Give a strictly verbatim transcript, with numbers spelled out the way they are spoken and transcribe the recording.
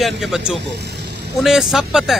इनके बच्चों को, उन्हें सब पता है।